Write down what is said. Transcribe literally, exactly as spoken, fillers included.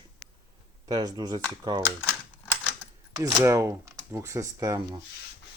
Теж дуже цікавий. І Зеу двохсистемна.